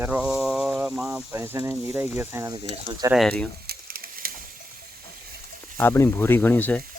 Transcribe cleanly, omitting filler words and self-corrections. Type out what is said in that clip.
માં ભેંસને નિરાઈ ગયો છે અને ભેંસું ચરાઈ રહ્યું. આપણી ભૂરી ઘણી છે.